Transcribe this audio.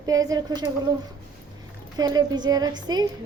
পেঁয়াজের খোসাগুলো ফেলে ভিজিয়ে রাখছি।